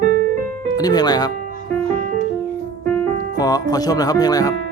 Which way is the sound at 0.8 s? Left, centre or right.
Centre.